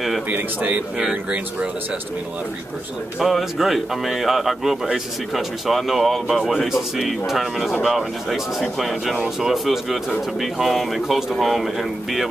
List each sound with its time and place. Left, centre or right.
0.3 s a man's voice: right
3.2 s speech: centre